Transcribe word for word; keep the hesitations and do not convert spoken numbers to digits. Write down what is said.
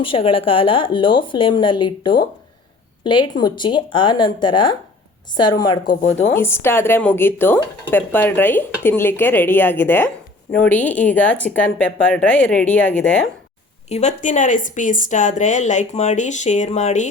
ನಿಮಿಷಗಳ ಕಾಲ low ಫ್ಲೇಮ್ನಲ್ಲಿಟ್ಟು plate ಮುಚ್ಚಿ ಆ ನಂತರ ಸರ್ವ್ ಮಾಡ್ಕೋಬೋದು. ಇಷ್ಟಾದರೆ ಮುಗೀತು, ಪೆಪ್ಪರ್ ಡ್ರೈ ತಿನ್ನಲಿಕ್ಕೆ ರೆಡಿಯಾಗಿದೆ. ನೋಡಿ, ಈಗ chicken pepper dry ರೆಡಿಯಾಗಿದೆ. ಇವತ್ತಿನ ರೆಸಿಪಿ ಇಷ್ಟ ಆದರೆ ಲೈಕ್ ಮಾಡಿ, ಶೇರ್ ಮಾಡಿ.